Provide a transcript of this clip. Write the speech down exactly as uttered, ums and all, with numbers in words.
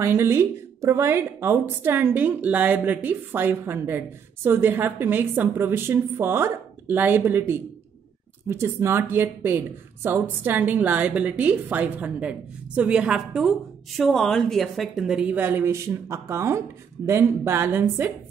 Finally, provide outstanding liability five hundred. So they have to make some provision for liability which is not yet paid. So outstanding liability five hundred. So we have to show all the effect in the revaluation account, then balance it.